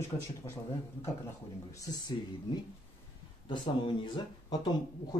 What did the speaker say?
Точка отсчета пошла, да? Ну как находим? Говорю, сосцевидный до самого низа, потом уходит.